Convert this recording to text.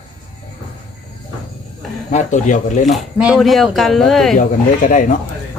มาตัวเดียวกันเลยเนาะ แม่น ตัวเดียวกันเลย มาตัวเดียวกันเลยก็ได้เนาะ